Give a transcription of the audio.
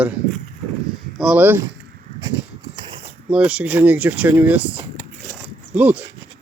Ale no jeszcze gdzieniegdzie w cieniu jest lód.